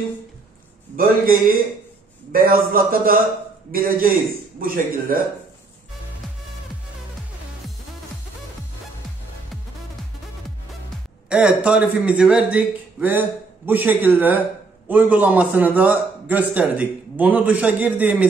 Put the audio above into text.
Bölgeyi beyazlatabileceğiz bu şekilde. Evet, tarifimizi verdik ve bu şekilde uygulamasını da gösterdik. Bunu duşa girdiğimiz